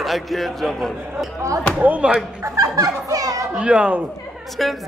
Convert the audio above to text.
I can't jump on it. Oh my. Yo, Tim's.